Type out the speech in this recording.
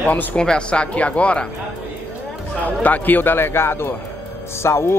Vamos conversar aqui agora. Tá aqui o delegado Saul.